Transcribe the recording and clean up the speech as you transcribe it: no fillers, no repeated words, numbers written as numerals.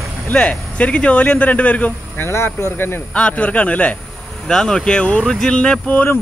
അല്ലേ? ശരിക്കും ജോലി എന്താ രണ്ടുപേർക്കും? ഞങ്ങൾ ആർട്ട് വർക്ക് തന്നെയാണ്. ആർട്ട് വർക്കാണ് അല്ലേ? ഇതാ നോക്കിയേ, ഒറിജിനലിനെ പോലും.